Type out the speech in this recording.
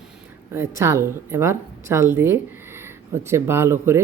চাল। এবার চাল দিয়ে হচ্ছে ভালো করে।